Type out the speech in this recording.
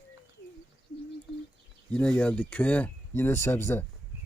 Yine geldik köye, yine sebze.